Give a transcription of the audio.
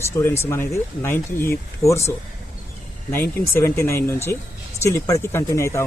Students అనేది ఈ course 1979 నుంచి స్టిల్ ఇప్పటికీ కంటిన్యూ అవుతా.